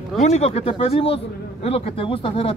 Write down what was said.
Lo único que te pedimos es lo que te gusta hacer a